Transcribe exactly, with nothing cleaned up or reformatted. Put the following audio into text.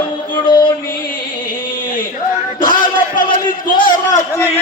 उघडोनी धाड पडली जोराची.